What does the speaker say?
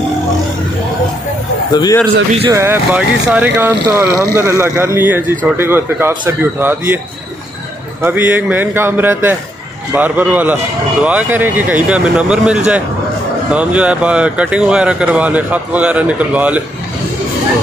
तो व्यूअर्स अभी जो है बाकी सारे काम तो अल्हम्दुलिल्लाह कर लिए हैं जी, छोटे को इत्तिकाफ़ से भी उठा दिए। अभी एक मेन काम रहता है बार्बर वाला, दुआ करें कि कहीं पे हमें नंबर मिल जाए तो हम जो है कटिंग वगैरह करवा लें, ख़त वगैरह निकलवा लें।